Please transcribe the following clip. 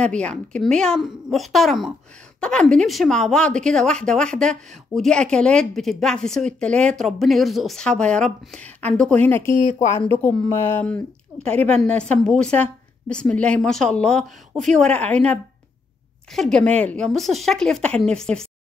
يعني كمية محترمة. طبعا بنمشي مع بعض كده واحدة واحدة، ودي أكلات بتتباع في سوق التلات، ربنا يرزق أصحابها يا رب. عندكم هنا كيك، وعندكم تقريبا سمبوسة، بسم الله ما شاء الله، وفي ورق عنب، خير جمال يعني. بصوا الشكل يفتح النفس.